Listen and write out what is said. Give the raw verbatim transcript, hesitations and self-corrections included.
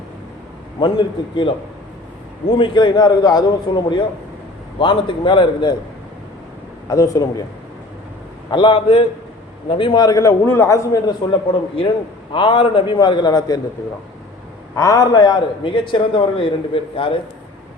மண்ணிற்கு கீழே, பூமி கீழே என்ன இருக்குதோ அதுவும் சொல்ல முடியும், வானத்துக்கு மேலே இருக்குது அதுவும் சொல்ல முடியும். அல்லாது நபிமார்களை உலுல் ஆஸ்ம் என்று சொல்லப்படும் இரண்டு ஆறு நபிமார்கள் எல்லாம் தேர்ந்தெடுத்துக்கிறோம். ஆறில் யார் மிகச்சிறந்தவர்கள்? இரண்டு பேர். யார்?